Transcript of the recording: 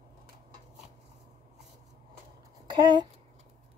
Okay.